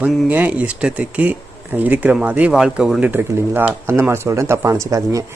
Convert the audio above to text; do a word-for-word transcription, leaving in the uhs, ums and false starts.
அவங்க இஷ்டத்துக்கு இருக்கிற மாதிரி வாழ்க்கை உருண்டுட்டு இருக்கு இல்லைங்களா? அந்த மாதிரி சொல்கிறேன், தப்பாக நினச்சிக்காதீங்க.